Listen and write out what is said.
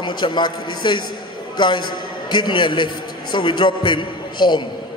Kamwokya Market. He says, guys, give me a lift. So we drop him home.